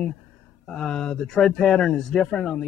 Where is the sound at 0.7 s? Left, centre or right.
Centre.